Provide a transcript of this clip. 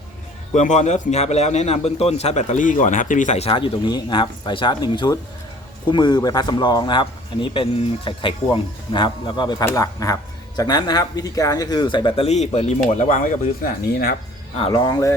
คุณอมพรได้รับสินค้าไปแล้วแนะนำเบื้องต้นชาร์จแบตเตอรี่ก่อนนะครับ จะมีสายชาร์จอยู่ตรงนี้นะครับสายชาร์จ 1 ชุด คู่มือใบพัดสำรองนะครับ อันนี้เป็นไขควงนะครับ แล้วก็ใบพัดหลักนะครับ จากนั้นนะครับวิธีการก็คือใส่แบตเตอรี่เปิดรีโมทแล้ววางไว้กับพื้นลักษณะนี้นะครับลองเลย